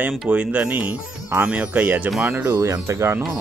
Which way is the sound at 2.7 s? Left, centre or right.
Right.